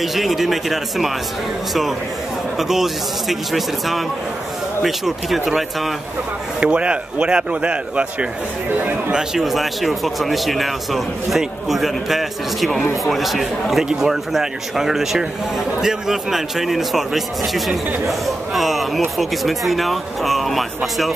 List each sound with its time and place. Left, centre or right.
0.0 s a man's voice: centre
6.6 s speech: centre
9.1 s a man's voice: centre